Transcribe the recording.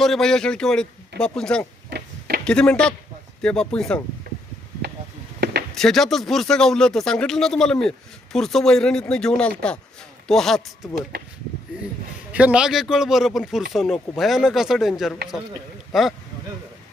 अरे भैया शेळकेवाडीत बापून सांग किती मिनिटात ते बापून सांग. ह्याच्यातच फुरसं गावलं तर सांगितलं ना तुम्हाला मी, फुरसं वैरणीतनं घेऊन आलता तो हाच बर. हे नाग एक वेळ बरं, पण फुरसं नको, भयानक असं डेंजर. हा.